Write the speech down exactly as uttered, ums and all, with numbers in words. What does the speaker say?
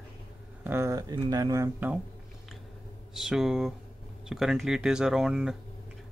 uh, in nanoamp now. So so currently it is around.